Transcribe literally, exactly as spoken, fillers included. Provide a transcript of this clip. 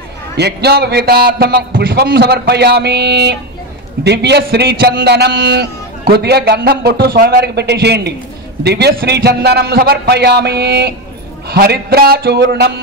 యజ్ఞోపవీతార్థం పుష్పం సమర్పయామి. దివ్య శ్రీచందనం, కొద్దిగా గంధం బొట్టు స్వామివారికి పెట్టేసేయండి. దివ్య శ్రీచందనం సమర్పయామి. హరిద్రాచూర్ణం.